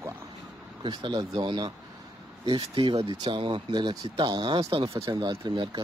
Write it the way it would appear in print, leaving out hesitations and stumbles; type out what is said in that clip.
Qua, questa è la zona estiva, diciamo, della città. Stanno facendo altri mercati.